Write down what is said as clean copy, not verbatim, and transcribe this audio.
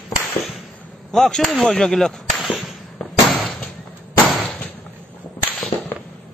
ذاك شنو الوجه أقول لك؟